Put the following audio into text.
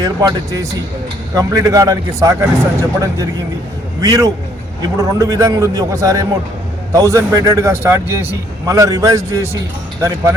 ఏర్పాటు చేసి కంప్లీట్ కావడానికి సహకరిస్తానని చెప్పడం జరిగింది. వీరు ఇప్పుడు రెండు విధంగా ఉంది. ఒకసారి ఏమో 1000 బెడెడ్గా స్టార్ట్ చేసి మళ్ళీ రివైజ్ చేసి దాన్ని.